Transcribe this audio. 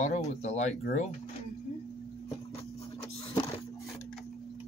With the light grill. Mm-hmm.